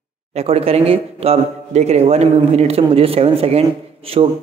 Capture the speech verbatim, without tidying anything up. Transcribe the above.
Record करेंगे तो आप देख रहे हैं वन मिनट से मुझे seven second show.